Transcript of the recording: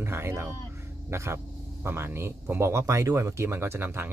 หาให้เรา นะครับ ประมาณนี้ ผมบอกว่าไปด้วยเมื่อกี้มันก็จะนำทาง